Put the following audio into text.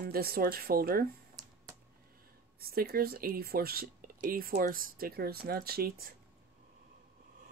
The storage folder. Stickers, 84 stickers, not sheets.